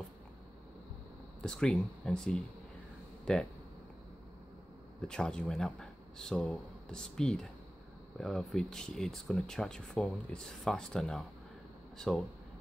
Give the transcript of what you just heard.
The screen and see that the charging went up. So the speed of which it's going to charge your phone is faster now. So.